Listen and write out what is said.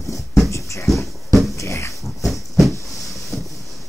Some Jagger. Jagger.